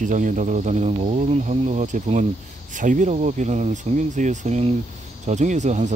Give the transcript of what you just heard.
시장에 나돌아다니는 모든 항노화 제품은 사입이라고 비난하는 성명서의 서명자 중에서 한.